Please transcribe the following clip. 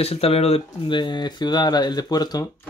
Es el tablero de ciudad, el de puerto.